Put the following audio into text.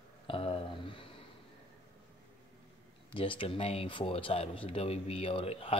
Just the main four titles, the WBO, the